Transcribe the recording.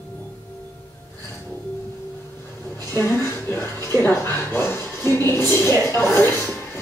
Tanner? Yeah. Get up. What? You need to get up.